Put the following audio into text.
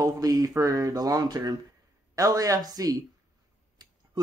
Hopefully for the long term. LAFC, who